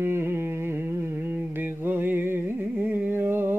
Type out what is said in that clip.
بيغير.